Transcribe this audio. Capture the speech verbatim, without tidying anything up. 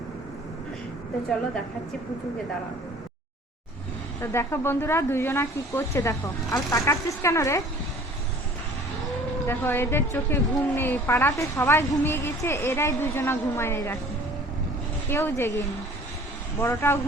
তো চলো দেখাচ্ছি পুচুকে, দাঁড়াও। তো দেখো বন্ধুরা, দুজনা কি করছে দেখো। আর তাকাচ্ছিস কেন রে? দেখো এদের চোখে ঘুম নেই, পাড়াতে সবাই ঘুমিয়ে গেছে, এরাই দুজনা ঘুমায় নেই। দেখো কেউ জেগেনি, বড়টাও।